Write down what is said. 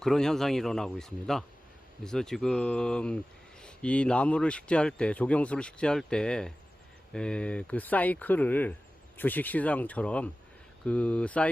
그런 현상이 일어나고 있습니다. 그래서 지금 이 나무를 식재할 때, 조경수를 식재할 때 그 사이클을 주식시장처럼 그